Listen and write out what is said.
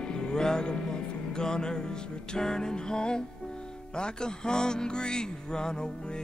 The ragamuffin gunner's returning home like a hungry runaway.